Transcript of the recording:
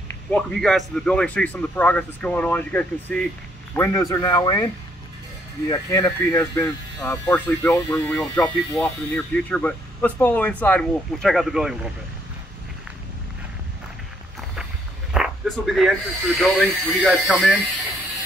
Welcome you guys to the building, show you some of the progress that's going on. As you guys can see, windows are now in. The canopy has been partially built where we will drop people off in the near future, but let's follow inside and we'll check out the building a little bit. This will be the entrance to the building when you guys come in.